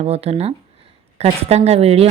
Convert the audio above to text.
పోతున్నా. ఖచ్చితంగా వీడియో.